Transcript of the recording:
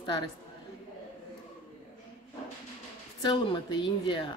Старость. В целом это Индия.